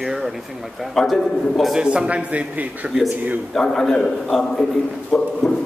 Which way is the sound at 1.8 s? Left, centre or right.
Centre.